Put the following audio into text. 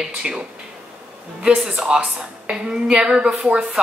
2. This is awesome. I've never before thought.